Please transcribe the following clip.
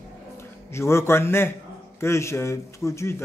Je reconnais que j'ai introduit.